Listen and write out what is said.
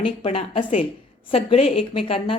प्रामाणिकपणा असेल, सगळे एकमेकांना.